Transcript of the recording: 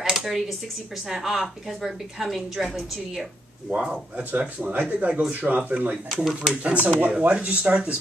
At 30 to 60% off because we're becoming directly to you. Wow, that's excellent. I think I go shopping like 2 or 3 times a year. And so why did you start this